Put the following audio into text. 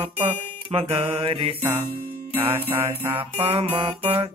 प म ग रे सा सा सा सा प म प।